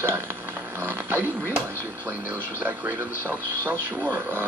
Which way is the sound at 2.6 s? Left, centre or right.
Right.